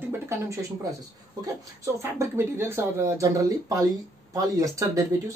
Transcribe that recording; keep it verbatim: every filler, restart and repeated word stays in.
But condensation process. Okay, so fabric materials are uh, generally poly polyester derivatives.